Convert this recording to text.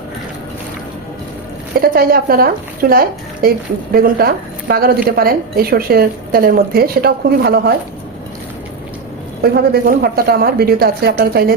এটা চাইলে আপনারা চুলায় এই বেগুনটা বাগারও দিতে পারেন এই সর্ষের তেলের মধ্যে, সেটাও খুবই ভালো হয়। ওইভাবে বেগুন ভর্তাটা আমার ভিডিওতে আছে, আপনারা চাইলে।